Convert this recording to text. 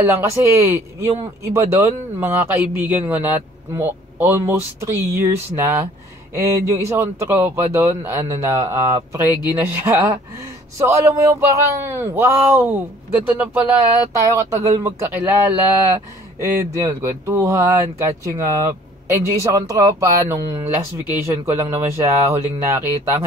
Lang kasi yung iba doon, mga kaibigan ko na almost 3 years na. And yung isa kong tropa doon, ano na, preggy na siya. So alam mo yung parang, wow, ganito na pala tayo katagal magkakilala. And yun, kwentuhan, catching up. And yung isa kong tropa, nung last vacation ko lang naman siya huling nakita.